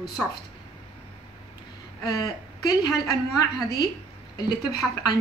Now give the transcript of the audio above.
Soft. كل هالانواع هذه اللي تبحث عن.